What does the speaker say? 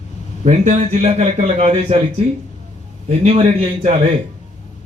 వెంటనే జిల్లా కలెక్టర్లకు ఆదేశాలు ఇచ్చి ఎన్యూమరేట్ చేయించాలి.